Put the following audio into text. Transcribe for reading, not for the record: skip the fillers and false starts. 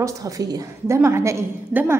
راسها فيا. ده معناه إيه؟ ده معناه.